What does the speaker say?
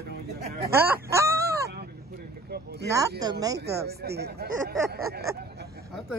Not the makeup stick. I think.